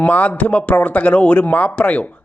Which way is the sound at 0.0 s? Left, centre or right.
Left.